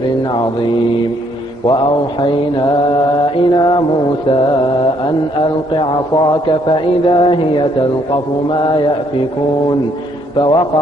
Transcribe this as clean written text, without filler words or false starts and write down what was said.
عظيم. وأوحينا إلى موسى أن ألق عصاك فإذا هي تلقف ما يأفكون. فوقع.